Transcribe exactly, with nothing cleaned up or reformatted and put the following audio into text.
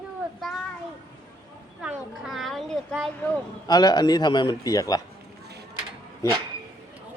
อยู่ใต้ หลังคามันอยู่ใต้ร่ม เอาแล้วอันนี้ทำไมมันเปียกล่ะ เนี่ย